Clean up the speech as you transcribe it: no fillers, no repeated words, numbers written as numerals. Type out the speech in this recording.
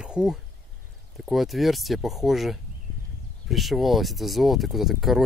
Такое отверстие, похоже, пришивалось это золото куда-то к короне.